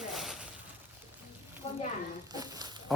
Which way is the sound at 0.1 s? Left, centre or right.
Centre.